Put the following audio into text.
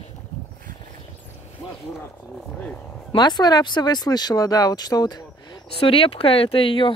Масло рапсовое слышала, да, вот что вот сурепка, это ее